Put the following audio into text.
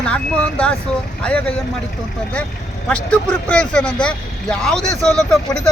ನಾಗಮೋಹನ್ ದಾಸು ಆಯೋಗ ಏನು ಮಾಡಿತ್ತು ಅಂತಂದರೆ, ಫಸ್ಟ್ ಪ್ರಿಫರೆನ್ಸ್ ಏನಂದರೆ ಯಾವುದೇ ಸೌಲಭ್ಯ ಪಡೆದ.